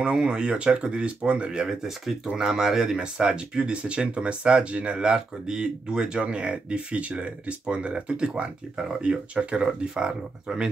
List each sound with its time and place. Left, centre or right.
0.0 s speech: right
1.5 s speech: centre